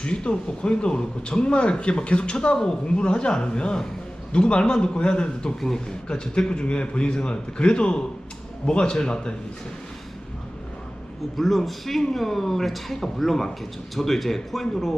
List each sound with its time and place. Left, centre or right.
0.0 s a man's voice: left
5.5 s a man's voice: centre
11.3 s a man's voice: centre